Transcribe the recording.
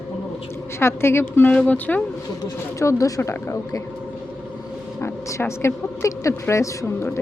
7 থেকে 15 বছর, 1400 টাকা। ওকে, আচ্ছা, আজকের প্রত্যেকটা ড্রেস সুন্দর।